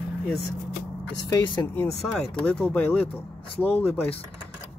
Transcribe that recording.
Is facing inside little by little, slowly by.